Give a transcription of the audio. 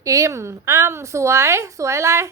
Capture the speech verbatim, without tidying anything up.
อิมอ้ำสวย สวยอะไร